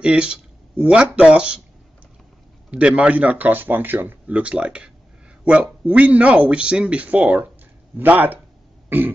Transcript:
Is what does the marginal cost function looks like? Well, we know, we've seen before that